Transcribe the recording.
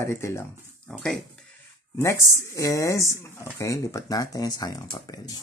Clarity lang. Okay. Next is, okay, lipat natin. Sayang ang papel.